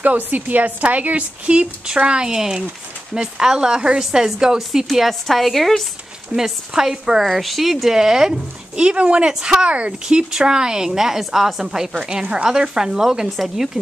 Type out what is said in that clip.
Go CPS Tigers, keep trying. Miss Ella Hurst says, go CPS Tigers. Miss Piper, she did. Even when it's hard, keep trying. That is awesome, Piper. And her other friend Logan said, you can